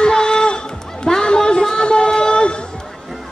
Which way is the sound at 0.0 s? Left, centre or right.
Centre.